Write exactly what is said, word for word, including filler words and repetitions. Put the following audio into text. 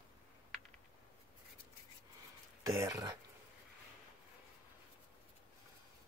Terra.